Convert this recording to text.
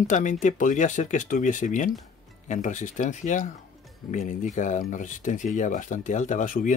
Presuntamente podría ser que estuviese bien en resistencia. Bien, indica una resistencia ya bastante alta, va subiendo.